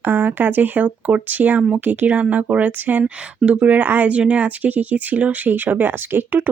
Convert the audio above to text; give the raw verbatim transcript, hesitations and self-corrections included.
কাজে হেল্প করছি। আম্মু কী কী রান্না করেছেন, দুপুরের আয়োজনে আজকে কী কী ছিল সেই সবে আজকে একটু।